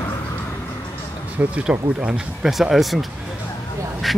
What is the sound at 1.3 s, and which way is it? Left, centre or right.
Speech, right.